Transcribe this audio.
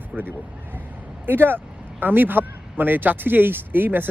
করে দিব। এটা আমি মানে চাচ্ছি যে এই মেসেজ।